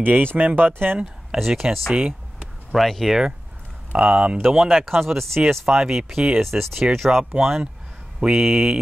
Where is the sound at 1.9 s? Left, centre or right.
Centre.